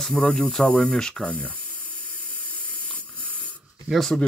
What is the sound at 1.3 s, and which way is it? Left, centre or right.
Speech, left.